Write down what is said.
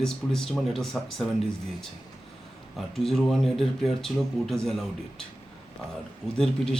Days police remand, এটা 7 days দিয়েছে। আর 201 এডের prayer ছিল, court has allowed it. আর ওদের পিটিশন।